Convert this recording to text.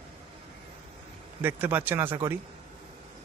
দেখতে পাচ্ছেন আশা করি।